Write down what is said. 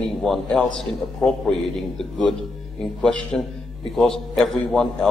Anyone else in appropriating the good in question, because everyone